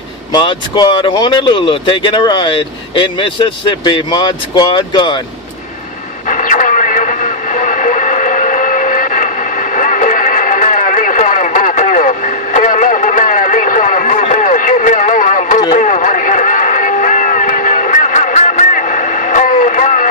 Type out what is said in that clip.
Mod Squad Honolulu taking a ride in Mississippi. Mod Squad gone. Man, I need some of them blue pills. Tell Medicine Man I need some of them blue pills. Ship me a load of them blue pills when you get it. Mississippi? Oh, my.